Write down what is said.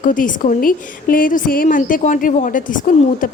తీసుకోండి, లేదు సేమ్ అంతే క్వాంటిటీ వాటర్ తీసుకొని మూత.